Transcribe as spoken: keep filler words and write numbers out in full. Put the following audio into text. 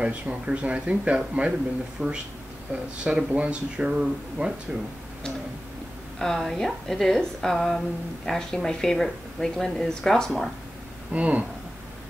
Pipe Smokers, and I think that might have been the first uh, set of blends that you ever went to. Um, Uh, yeah, it is. Um, actually, my favorite Lakeland is Grouse Moor. mm.